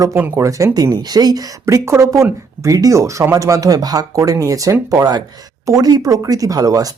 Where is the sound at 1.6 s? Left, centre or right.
Right.